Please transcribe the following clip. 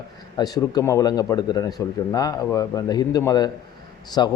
அது சுருக்கமாக விளங்கப்படுத்துகிறேன்னு சொல்லி சொன்னால், அந்த ஹிந்து மத.